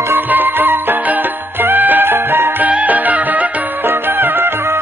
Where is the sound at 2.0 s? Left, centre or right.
Right.